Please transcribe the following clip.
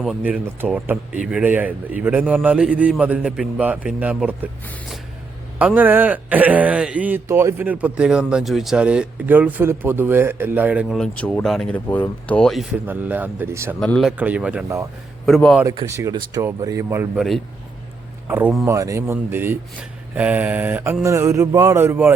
വന്നിരുന്ന തോട്ടം ഇവിടെയായിരുന്നു. ഇവിടെ എന്ന് പറഞ്ഞാൽ ഇത് ഈ മതിലിന്റെ പിന്നാമ്പുറത്ത്. അങ്ങനെ ഈ തോയിഫിന്റെ ഒരു പ്രത്യേകത എന്താണെന്ന് ചോദിച്ചാൽ, ഗൾഫിൽ പൊതുവെ എല്ലായിടങ്ങളിലും ചൂടാണെങ്കിൽ പോലും തോയിഫിൽ നല്ല അന്തരീക്ഷം, നല്ല ക്ലൈമറ്റ് ഉണ്ടാവാം. ഒരുപാട് കൃഷികൾ, സ്ട്രോബെറി, മൾബറി, റുമ്മാനി, മുന്തിരി, അങ്ങനെ ഒരുപാട് ഒരുപാട്.